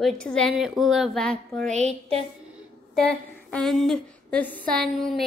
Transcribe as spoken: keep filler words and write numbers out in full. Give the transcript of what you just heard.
Which then it will evaporate, and the sun will make.